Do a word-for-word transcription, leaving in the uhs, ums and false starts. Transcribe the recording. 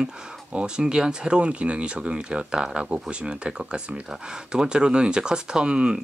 어, 신기한 새로운 기능이 적용이 되었다라고 보시면 될 것 같습니다. 두 번째로는 이제 custom.